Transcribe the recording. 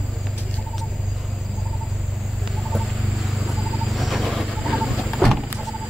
(no speech)